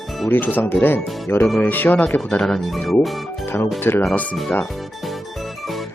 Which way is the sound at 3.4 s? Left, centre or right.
Left.